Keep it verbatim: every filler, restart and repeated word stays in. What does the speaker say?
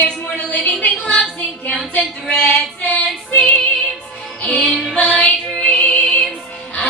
There's more to living than gloves and gowns and threads and seams. In my dreams.